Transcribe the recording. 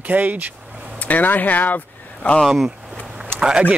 Cage, and I have, again,